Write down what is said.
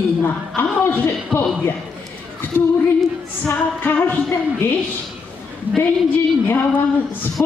Gmina, a może powiat, w którym każda wieś będzie miała